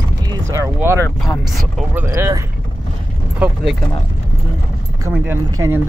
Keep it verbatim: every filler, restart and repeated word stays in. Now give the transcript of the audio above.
These are water pumps over there. Hope they come out. Coming down the canyon.